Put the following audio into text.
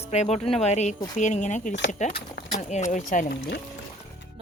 Spray ബോട്ടിലിന് പകരം ഈ കുപ്പിയിൽ ഇങ്ങനെ കിഴിച്ചിട്ട് ഒഴിച്ചാലും മതി.